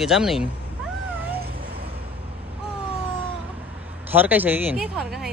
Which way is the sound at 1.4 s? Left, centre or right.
Right.